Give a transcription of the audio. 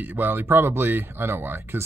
Well, he probably, I know why, because